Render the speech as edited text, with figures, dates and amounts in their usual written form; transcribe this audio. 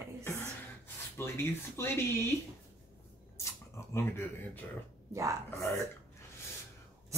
Splitty, splitty. Let me do the intro. Yes. All right.